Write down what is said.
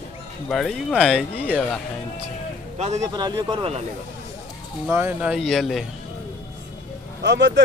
बड़ी महंगी है बहन। का दे अपन आलू कौन वाला लेगा? नहीं नहीं, ये ले। मत।